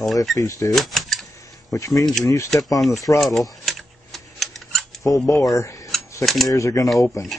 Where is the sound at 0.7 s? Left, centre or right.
Centre.